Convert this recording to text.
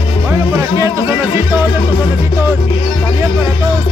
Bueno, por aquí estos sonecitos también para todos.